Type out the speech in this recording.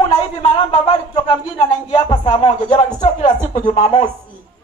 Na hivi Malamba mbali kutoka mjini anaingia hapa saa 1. Jamani, sio kila siku Jumamosi.